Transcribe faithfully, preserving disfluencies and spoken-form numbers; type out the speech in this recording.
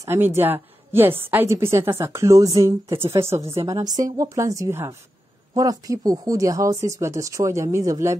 I mean, their, yes, I D P centers are closing thirty-first of December. And I'm saying, what plans do you have? What of people who their houses were destroyed, their means of livelihood?